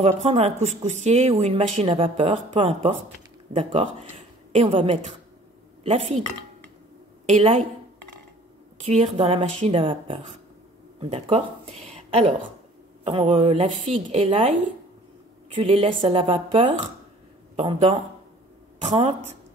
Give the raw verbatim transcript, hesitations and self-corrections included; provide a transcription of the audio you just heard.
On va prendre un couscoussier ou une machine à vapeur, peu importe, d'accord? Et on va mettre la figue et l'ail cuire dans la machine à vapeur, d'accord? Alors, on, la figue et l'ail, tu les laisses à la vapeur pendant trente.